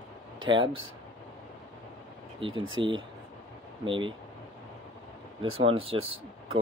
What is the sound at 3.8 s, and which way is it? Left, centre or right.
Speech, right.